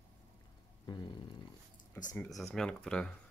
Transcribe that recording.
Ze zmian, które